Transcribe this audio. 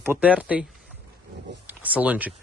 Потертий. Салончик.